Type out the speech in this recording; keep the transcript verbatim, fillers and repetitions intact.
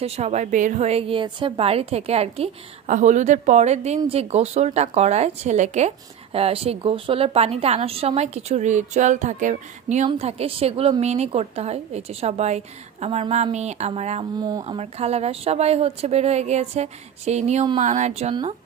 সবাই বের হয়ে গিয়েছে বাড়ি থেকে আর কি। হলুদের পরের দিন যে গোসলটা করায় ছেলেকে, সেই গোসলের পানিটা আনার সময় কিছু রিচুয়াল থাকে, নিয়ম থাকে, সেগুলো মেনে করতে হয়। এই যে সবাই, আমার মামি, আমার আম্মু, আমার খালারা সবাই হচ্ছে বের হয়ে গিয়েছে সেই নিয়ম মানার জন্য।